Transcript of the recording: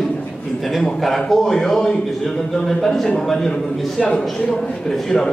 Y tenemos Caracoy hoy, que se yo, me parece, compañero, porque sea grosero, prefiero hablar.